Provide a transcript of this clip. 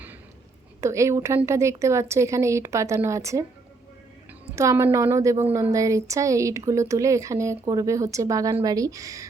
তো এই উঠানটা দেখতে পাচ্ছ, এখানে ইট পাতানো আছে। তো আমার ননদ এবং নন্দাইয়ের ইচ্ছা এই ইটগুলো তুলে এখানে করবে হচ্ছে বাগান বাড়ি।